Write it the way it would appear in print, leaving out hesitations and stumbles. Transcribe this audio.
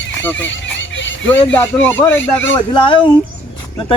જો એક દાતરો અભર, એક દાતરો હજી લાવ્યો હું.